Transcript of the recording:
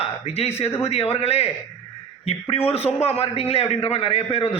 விஜய் சேதுபதி அவர்களே இப்படி ஒரு சொம்பா மாறிட்டீங்களே அப்படின்ற மாதிரி நிறைய பேர் வந்து.